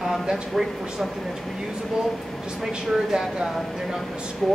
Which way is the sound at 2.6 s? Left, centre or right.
Centre.